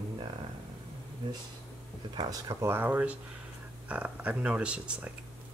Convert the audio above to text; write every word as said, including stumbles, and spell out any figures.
Uh, this the past couple hours, uh, I've noticed it's like